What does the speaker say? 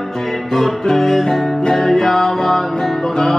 Ranchito triste y abandonado.